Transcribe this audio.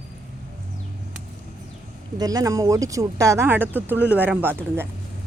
இதெல்லாம் நம்ம ஒடிச்சு விட்டாதான் அடுத்து துளிர் வரம் பார்த்துடுங்க.